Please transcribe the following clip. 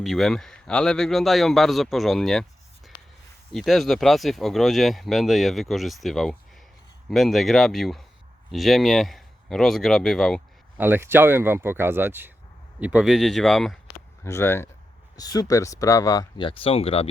Robiłem, ale wyglądają bardzo porządnie i też do pracy w ogrodzie będę je wykorzystywał. Będę grabił ziemię, rozgrabywał, ale chciałem Wam pokazać i powiedzieć Wam, że super sprawa, jak są grabie.